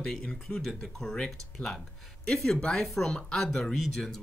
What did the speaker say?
They included the correct plug. If you buy from other regions